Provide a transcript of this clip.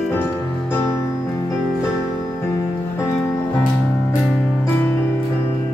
(no speech)